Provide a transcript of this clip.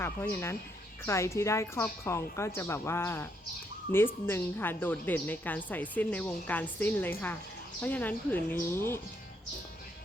เพราะฉะนั้นใครที่ได้ครอบครองก็จะแบบว่า นิดนึงค่ะ โดดเด่นในการใส่ซิ่นในวงการซิ่นเลยค่ะ เพราะฉะนั้นผืนนี้